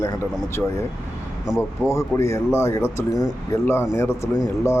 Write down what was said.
நீலகண்ட நமச்சிவாய. நம்ம போகக்கூடிய எல்லா இடத்துலையும் எல்லா நேரத்துலையும் எல்லா.